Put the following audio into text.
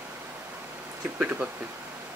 తిప్పిటు పక్క.